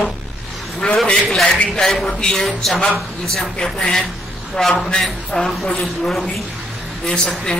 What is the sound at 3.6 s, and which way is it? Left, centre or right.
A man's voice, centre.